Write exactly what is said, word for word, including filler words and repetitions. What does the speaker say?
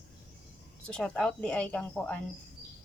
So shout out di ay kang kuan.